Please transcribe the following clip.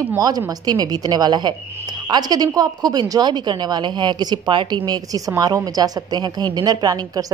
मौज मस्ती में बीतने वाला है। आज के दिन को आप खूब एंजॉय भी करने वाले हैं। किसी पार्टी में, किसी समारोह में जा सकते हैं, कहीं डिनर प्लानिंग कर सकते।